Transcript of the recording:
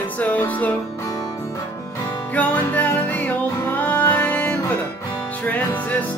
So slow. Going down to the old mine with a transistor.